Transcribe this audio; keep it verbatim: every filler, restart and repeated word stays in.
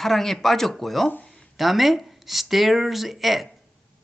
사랑에 빠졌고요. 다음에 stares at.